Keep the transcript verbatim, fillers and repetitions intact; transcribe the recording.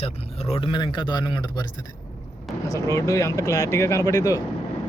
Road మీద ఇంకా దారుణంగా ఉంటుంది పరిస్థితి. అసలు రోడ్డు ఎంత క్లారిటీగా కనపడేదో.